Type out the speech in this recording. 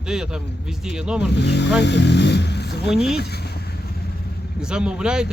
Де я там везде є номер, шукайте, дзвоніть, замовляйте.